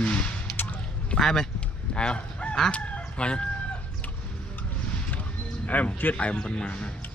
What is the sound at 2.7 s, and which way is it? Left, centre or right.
Chicken, left.